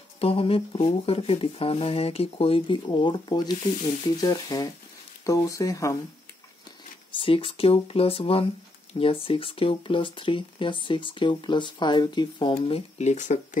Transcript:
तो हमें प्रूव करके दिखाना है कि कोई भी odd positive integer है तो उसे हम 6q plus 1 या 6q plus 3 या 6q plus 5 की फॉर्म में लिख सकते।